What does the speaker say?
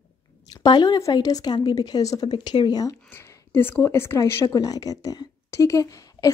Pyelonephritis can be because of a bacteria जिसको एस्क्राइशिया coli कहते हैं, ठीक है।